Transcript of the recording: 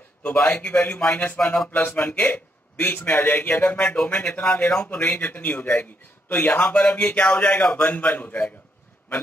तो y की value -1 और +1 के बीच में आ जाएगी। अगर मैं डोमेन इतना ले रहा हूं तो रेंज इतनी हो जाएगी। तो यहां पर अब ये क्या हो जाएगा, 1 1 हो जाएगा। मतलब।